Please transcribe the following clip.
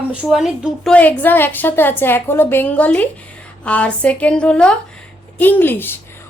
সুহানির দুটো এক্সাম একসাথে আছে, এক হলো বেঙ্গলি আর সেকেন্ড হলো ইংলিশ।